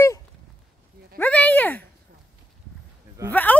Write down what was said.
Waar ben je? Oh.